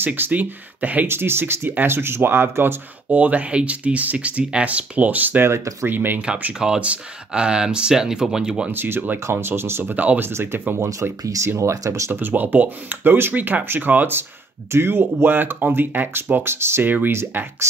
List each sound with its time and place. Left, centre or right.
0.0 s speech: right
1.0 s speech: right
3.1 s speech: right
5.5 s speech: right
5.9 s speech: right
6.2 s speech: centre
8.7 s speech: right
11.2 s speech: right
12.1 s speech: right